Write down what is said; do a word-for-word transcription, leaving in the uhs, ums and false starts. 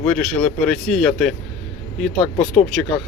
Вирішили пересіяти. І так по стовпчиках.